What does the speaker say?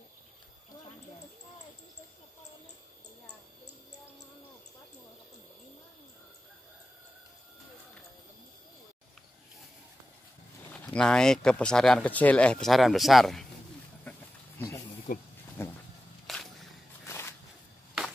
Naik ke pesarean kecil, pesarean besar. Assalamualaikum.